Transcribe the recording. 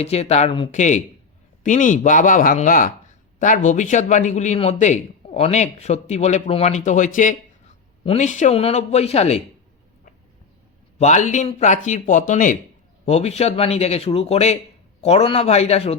তার মুখে। তিনি বাবা ভাঙ্গা। তার ভবিষ্যৎবাণীগুলির মধ্যে অনেক সত্যি বলে প্রমাণিত হয়েছে। 1989 সালে বার্লিন প্রাচীর পতনের ভবিষ্যৎবাণী থেকে শুরু করে করোনা ভাইরাস।